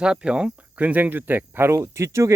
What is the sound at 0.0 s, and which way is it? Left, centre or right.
Speech, centre.